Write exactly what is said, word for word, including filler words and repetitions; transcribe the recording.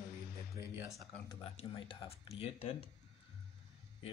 With the previous account that you might have created.